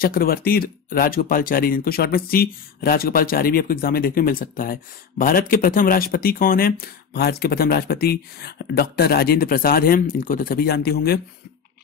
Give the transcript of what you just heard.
चक्रवर्ती राजगोपालचारी, जिनको शॉर्ट में सी राजगोपालचारी भी आपको एग्जाम में देखने मिल सकता है। भारत के प्रथम राष्ट्रपति कौन है? भारत के प्रथम राष्ट्रपति डॉक्टर राजेंद्र प्रसाद हैं, इनको तो सभी जानते होंगे।